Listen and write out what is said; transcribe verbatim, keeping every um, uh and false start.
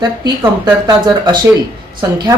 तर ती कमतरता जर असेल, संख्या.